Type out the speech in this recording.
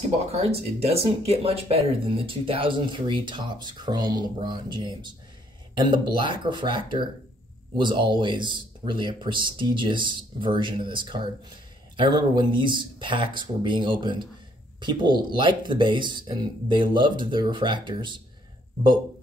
Basketball cards, it doesn't get much better than the 2003 Topps Chrome LeBron James. And the black refractor was always really a prestigious version of this card. I remember when these packs were being opened, people liked the base and they loved the refractors, but